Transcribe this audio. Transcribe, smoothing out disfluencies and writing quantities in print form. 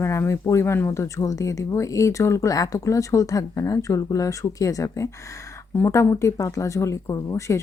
এবার আমি পরিমাণ মতো ঝোল দিয়ে দিব। এই ঝোলগুলো এতগুলো ঝোল থাকবে না, ঝোলগুলো শুকিয়ে যাবে। মোটামুটি পাতলা ঝোলই করব। সেই।